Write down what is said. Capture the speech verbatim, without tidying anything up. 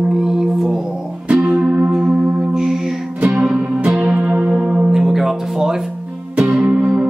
Three, four. And then we'll go up to five.